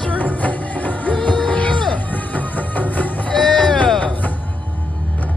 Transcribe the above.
Yeah. Yeah.